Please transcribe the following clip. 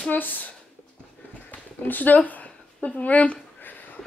Christmas and stuff. Living room.